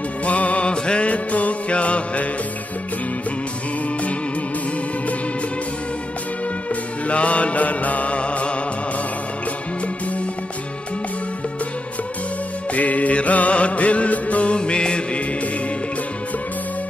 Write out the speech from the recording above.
तूफान है तो क्या है, ला ला ला। तेरा दिल तो मेरी।